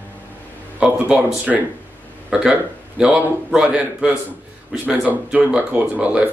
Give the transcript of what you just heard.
of the bottom string. Okay? Now I'm a right-handed person, which means I'm doing my chords in my left.